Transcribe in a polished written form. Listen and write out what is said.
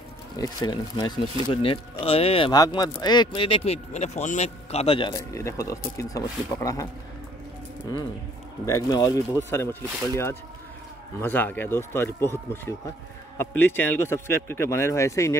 एक सेकंड, मैं इस मछली को नेट, अरे भाग मत, एक मिनट एक मिनट, मेरे फ़ोन में कादा जा रहा है। ये देखो दोस्तों कितना मछली पकड़ा है। बैग में और भी बहुत सारे मछली पकड़ लिया आज, मज़ा आ गया दोस्तों, आज बहुत मछली हुआ। अब प्लीज़ चैनल को सब्सक्राइब करके बने रहो ऐसे ही।